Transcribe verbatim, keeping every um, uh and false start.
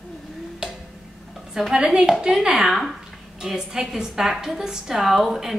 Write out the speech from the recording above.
So what I need to do now is take this back to the stove and